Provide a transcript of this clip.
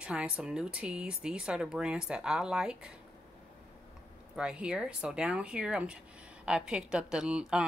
Trying some new teas. These are the brands that I like right here. So down here, I picked up the